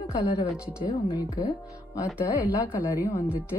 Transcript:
கலரை வச்சுட்டு உங்களுக்கு மற்ற எல்லா கலரையும் வந்துட்டு.